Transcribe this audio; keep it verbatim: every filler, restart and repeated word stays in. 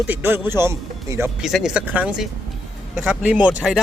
ติดด้วยคุณผู้ชม นี่เดี๋ยว present อีกสักครั้งสินะครับรีโมทใช้ได้